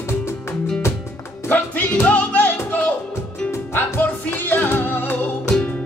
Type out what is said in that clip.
Contigo vengo a porfiado.